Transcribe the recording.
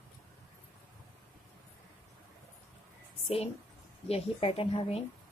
Same यही pattern हमें।